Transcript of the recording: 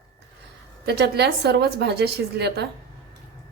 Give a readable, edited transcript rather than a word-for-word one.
त्याच्यातल्या सर्वच भाज्या शिजल्या आता.